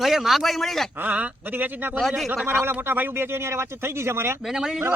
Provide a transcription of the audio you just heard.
જોઈએ માગવા ઈ મળી જાય. હા, બધી વેચી જ નાખવાની છે. જો તમારા ઓલા મોટા ભાઈ બે છે, એની હારે વાતચીત થઈ ગઈ છે મારે. બેને મળી લીધું.